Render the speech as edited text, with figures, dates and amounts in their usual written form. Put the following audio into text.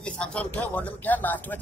सांसद क्या, ward number क्या, लास्ट में।